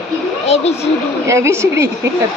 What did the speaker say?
ABCD. ABCD.